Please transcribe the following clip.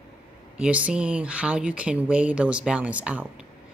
You're seeing how you can weigh those balance out.